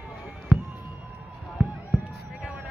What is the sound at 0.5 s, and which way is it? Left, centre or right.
Fireworks, right.